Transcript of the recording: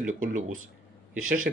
لكل بوصة. الشاشة.